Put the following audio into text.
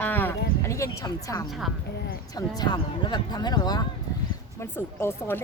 อันนี้เย็นฉ่ำๆ ฉ่ำๆแล้วแบบทำให้เราแบบว่า มันสูดโอโซน